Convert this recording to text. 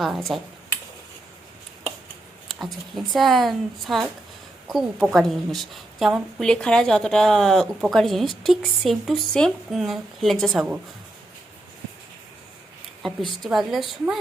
পাওয়া যায়। আচ্ছা, হেলেঞ্চা শাক খুব উপকারী জিনিস। যেমন কুলেখাড়া যতটা উপকারী জিনিস, ঠিক same to same হেলেঞ্চা শাকও। আর বৃষ্টি বাদলের সময়।